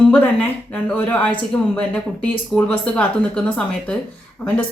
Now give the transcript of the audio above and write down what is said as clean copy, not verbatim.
മുമ്പ് തന്നെ ഓരോ ആഴ്ചയ്ക്ക് മുമ്പ് എന്റെ കുട്ടി സ്കൂൾ ബസ് കാത്തു നിൽക്കുന്ന സമയത്ത് അവന്റെ